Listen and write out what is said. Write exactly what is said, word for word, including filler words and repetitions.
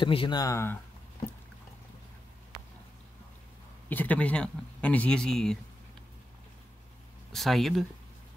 Também na... Isso aqui também é energias de saída.